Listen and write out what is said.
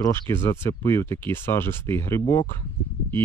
Трошки зацепив такий сажистий грибок. І